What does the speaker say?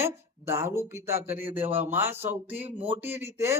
દારૂ પીતા કરી દેવામાં સૌથી મોટી રીતે.